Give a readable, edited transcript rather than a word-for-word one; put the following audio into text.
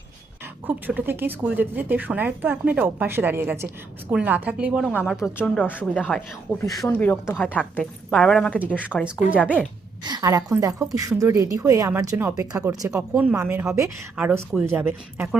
খুব ছোট থেকেই স্কুল যেতে যেতে সোনাইয়ের তো এখন এটা অভ্যাসে দাঁড়িয়ে গেছে। স্কুল না থাকলেই বরং আমার প্রচণ্ড অসুবিধা হয়, ও ভীষণ বিরক্ত হয় থাকতে, বারবার আমাকে জিজ্ঞেস করে স্কুল যাবে। আর এখন দেখো কি সুন্দর রেডি হয়ে আমার জন্য অপেক্ষা করছে, কখন মামের হবে আরও স্কুল যাবে। এখন।